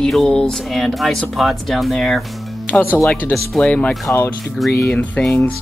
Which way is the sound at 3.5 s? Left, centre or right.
Centre.